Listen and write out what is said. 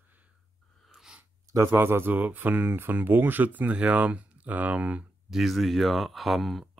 Das war es also von Bogenschützen her. Diese hier haben